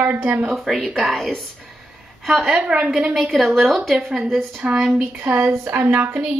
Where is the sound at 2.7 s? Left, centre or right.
Right.